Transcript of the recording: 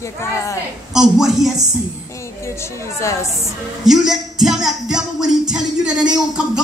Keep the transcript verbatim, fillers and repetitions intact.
You, God. Of what he has said. Thank you, Jesus. You let tell that devil when he telling you that it ain't gonna come.